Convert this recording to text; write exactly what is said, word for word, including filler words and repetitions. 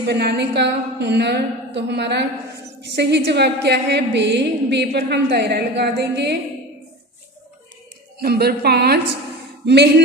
बनाने का हुनर। तो हमारा सही जवाब क्या है? बे। बे पर हम दायरा लगा देंगे। नंबर पाँच, मेहनत।